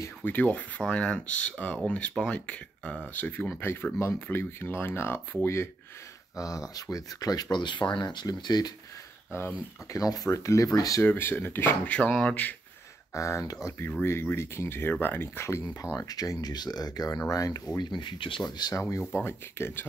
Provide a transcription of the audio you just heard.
We do offer finance on this bike, so if you want to pay for it monthly, we can line that up for you. That's with Close Brothers Finance Limited. I can offer a delivery service at an additional charge, and I'd be really, really keen to hear about any clean part exchanges that are going around, or even if you'd just like to sell me your bike, get in touch.